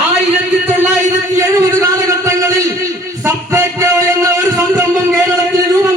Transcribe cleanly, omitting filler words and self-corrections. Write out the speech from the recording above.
1970 കാലഘട്ടങ്ങളിൽ സപ്ലൈകോ എന്ന ഒരു സംരംഭം കേരളത്തിൽ രൂപം.